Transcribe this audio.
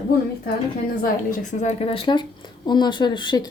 Bunun miktarını kendiniz ayarlayacaksınız arkadaşlar. Onları şöyle şu şekilde.